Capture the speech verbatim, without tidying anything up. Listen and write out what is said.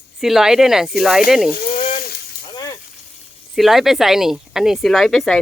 สิร้อยได้น่ะสิร้อยได้นี่ สิร้อยไปใส่นี่ อันนี้สิร้อยไปใส่